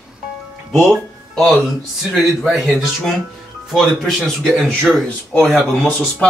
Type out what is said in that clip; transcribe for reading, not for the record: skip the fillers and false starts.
Both are situated right here in this room for the patients who get injuries or have a muscle spasm.